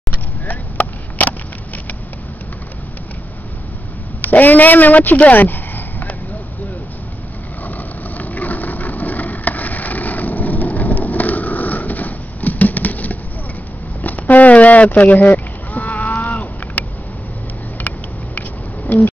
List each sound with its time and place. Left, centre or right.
0.1 s vehicle: left
4.2 s speech: left
7.6 s vehicle: left
10.8 s a sound: left
14.0 s livestock: left